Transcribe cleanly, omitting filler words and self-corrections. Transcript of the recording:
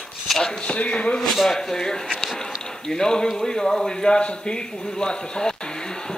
I can see you moving back there. You know who we are. We've got some people who'd like to talk to you.